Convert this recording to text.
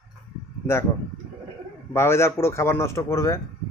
দেখো বাবিদার পুরো খাবার নষ্ট করবে।